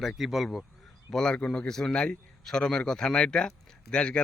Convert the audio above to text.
কি বলবো, বলার কোনো কিছু নাই, শরমের কথা না এটা। দেশ।